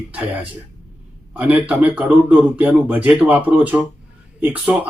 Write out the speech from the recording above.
થયા છે અને તમે કરોડો રૂપિયાનું બજેટ વાપરો છો. 100.